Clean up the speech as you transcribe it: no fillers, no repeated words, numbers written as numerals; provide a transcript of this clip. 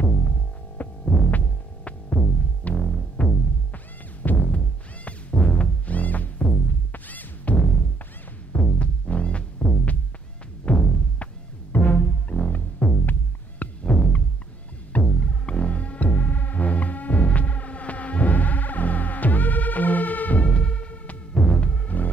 (no speech)